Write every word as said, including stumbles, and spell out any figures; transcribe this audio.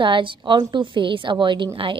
Massage onto face, avoiding eye.